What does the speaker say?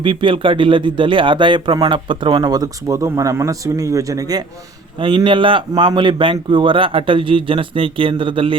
BPL card ಇಲ್ಲದಿದ್ದಲ್ಲಿ ಆದಾಯ ಪ್ರಮಾಣ ಪತ್ರವನ್ನು ಒದಗಿಸ್ಬೋದು ಮನಸ್ವಿನಿ ಯೋಜನೆಗೆ. ಇನ್ನೆಲ್ಲ ಮಾಮೂಲಿ ಬ್ಯಾಂಕ್ ವಿವರ ಅಟಲ್ಜಿ ಜನಸ್ನೇಹಿ ಕೇಂದ್ರದಲ್ಲಿ.